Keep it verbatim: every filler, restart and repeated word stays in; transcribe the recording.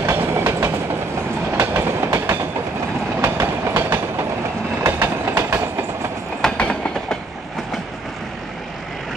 (no speech)